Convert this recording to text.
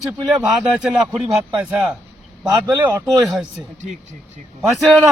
চিপিলে ভাত হয়েছে না, খুঁড়ি ভাত পাইছে, ভাত বলে অটোই হয়েছে। ঠিক ঠিক ঠিক। হয়েছে না?